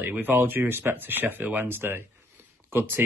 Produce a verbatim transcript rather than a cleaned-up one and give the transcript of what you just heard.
With all due respect to Sheffield Wednesday, good team.